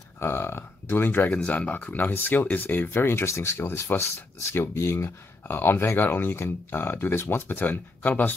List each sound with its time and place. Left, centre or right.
0.2 s speech: left